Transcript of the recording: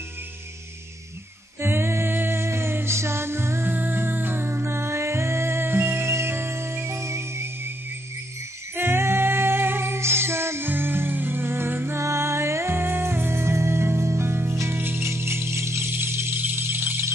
E Xanana, e Xanana, e.